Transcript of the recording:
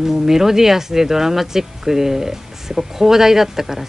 もうメロディアスでドラマチックですごい広大だったから。